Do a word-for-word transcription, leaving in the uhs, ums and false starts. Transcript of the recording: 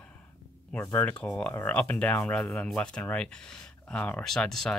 or vertical or up and down rather than left and right, uh, or side to side.